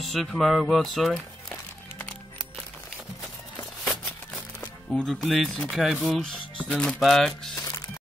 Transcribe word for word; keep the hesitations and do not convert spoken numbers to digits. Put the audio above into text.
Super Mario World, sorry. All the leads and cables still in the bags.